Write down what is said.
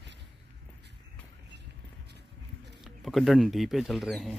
पगडंडी पे चल रहे हैं।